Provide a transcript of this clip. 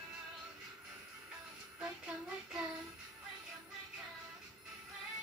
Welcome, welcome.